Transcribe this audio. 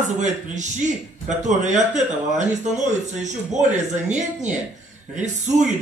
Прыщи, которые от этого они становятся еще более заметнее, рисует.